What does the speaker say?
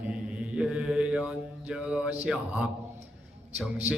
기에 연저시학 정신.